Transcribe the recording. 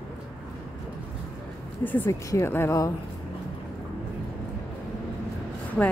This is a cute little